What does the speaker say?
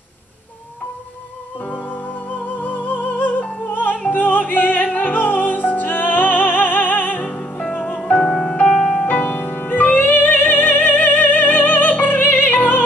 Ma quando vien lo sgelo, il primo.